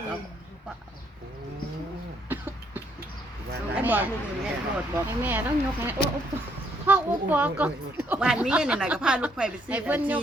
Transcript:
ก็เอา โอ้ ว่า ให้บอกลูกแม่โทษบอก ให้แม่ต้องยกให้ โอ้ โอ้ พ่อโอ้ปอก่อน บ้านมีเงินหน่อยๆ ก็พาลูกไผไปซื้อ ให้เพิ่นยก